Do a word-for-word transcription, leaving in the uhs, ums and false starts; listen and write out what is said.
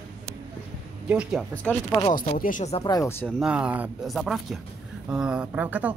Девушки, подскажите, пожалуйста, вот я сейчас заправился на заправке, э, прокатал.